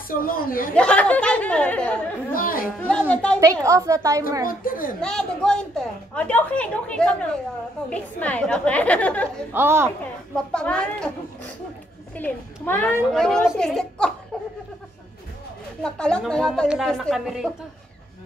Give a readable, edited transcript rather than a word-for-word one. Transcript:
So long, yeah? Yeah, the timer there. Why? Yeah, the timer. Take off the timer. What then? Yeah, the going there. Oh, di okay, come now. Big smile, okay? Oh. Mapangat. Silin. One, Ay, two, lipstick ko. Nakalat na yata yung lipstick Namumutla na kami rito.